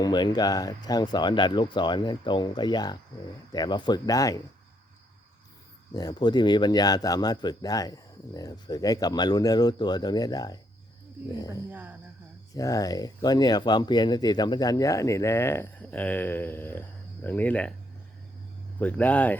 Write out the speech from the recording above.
เหมือนกับช่างศรดัดลูกศรตรงก็ยากแต่ว่าฝึกได้ ผู้ที่มีปัญญาสามารถฝึกได้ ฝึกให้กลับมารู้เนื้อรู้ตัวตรงนี้ได้ ที่มีปัญญานะคะ ใช่ก็เนี่ยความเพียรสติสัมปชัญญะนี่แหละ ตรงนี้แหละ ฝึกได้